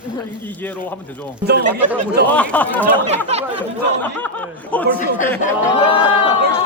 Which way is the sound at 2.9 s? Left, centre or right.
Centre.